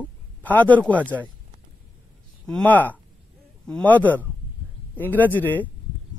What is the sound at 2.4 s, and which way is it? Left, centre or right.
Speech, centre.